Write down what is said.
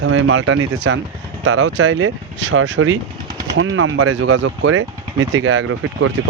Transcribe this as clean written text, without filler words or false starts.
মালটা নিতে চান, তারাও চাইলে সরাসরি ফোন নাম্বারে যোগাযোগ করে মৃত্তিকা অ্যাগ্রোফিড কর্তৃপক্ষ।